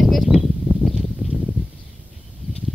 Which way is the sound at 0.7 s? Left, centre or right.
Right.